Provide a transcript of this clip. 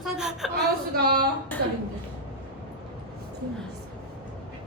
하우스다. 짜리인데.